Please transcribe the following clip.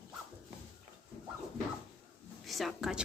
Все, качка.